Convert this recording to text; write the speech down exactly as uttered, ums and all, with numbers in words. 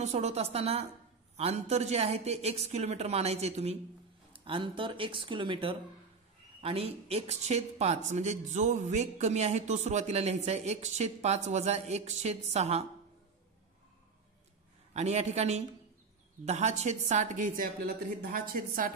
सोडवत असताना अंतर जे आहे ते एक्स किलोमीटर मानायचे तुम्ही, अंतर एक्स किलोमीटर आणि एक्स छेद पाच म्हणजे जो वेग कमी आहे तो सुरुवातीला लिहायचा आहे. एक्स छेद पाच वजा एक्स छेद सहा आणि या ठिकाणी दहा छेद साठ घ्यायचं आहे आपल्याला, तर हे दहा छेद साठ.